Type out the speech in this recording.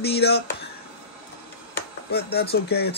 Beat up, but that's okay. It's